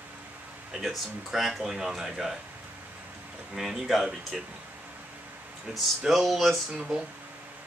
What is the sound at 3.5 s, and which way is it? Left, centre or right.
Speech, centre.